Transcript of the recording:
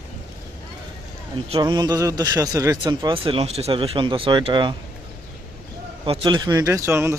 চরমন্তাজের উদ্দেশ্যে আছে রেড সান পাস। এই লঞ্চটি ছাড়বে সন্ধ্যা 6টা 45 মিনিটে। চরমন্তাজ।